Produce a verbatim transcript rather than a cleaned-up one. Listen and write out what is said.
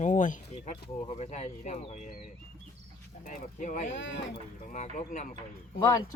โอ้ย ที่คัดโผเข้าไปใส่อีน้ำเขาอีกใส่บักเคี้ยวไว้อีกน้ำเขาอีกบักหมากลกน้ำเขาอีก บ่อน